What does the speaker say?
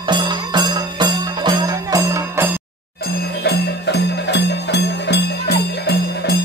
(no speech)